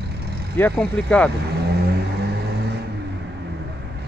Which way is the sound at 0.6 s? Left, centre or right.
Centre.